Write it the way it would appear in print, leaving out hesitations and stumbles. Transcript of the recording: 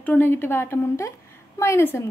Electronegative atom ఉంటే -M.